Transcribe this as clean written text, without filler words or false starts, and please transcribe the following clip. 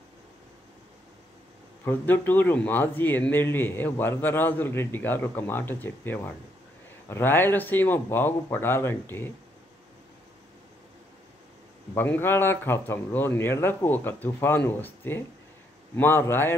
ప్రొద్దుటూరు మాజీ ఎమ్మెల్యే వరదరాజుల రెడ్డి గారు ఒక మాట చెప్పేవాళ్ళు, రాయలసీమ బాగుపడాలంటే బంగాళాఖాతంలో నెలకు ఒక తుఫాను వస్తే మా.